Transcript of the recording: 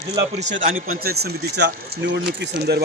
जिल्हा परिषद आणि पंचायत समितीच्या निवडणुकीसंदर्भात.